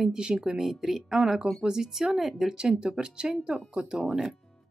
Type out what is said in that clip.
25 metri, ha una composizione del 100% cotone.